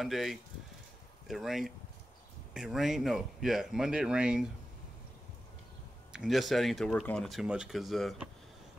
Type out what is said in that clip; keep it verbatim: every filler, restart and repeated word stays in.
Monday, it rained. It rained. No, yeah, Monday it rained. And yesterday I didn't get to work on it too much 'cause uh,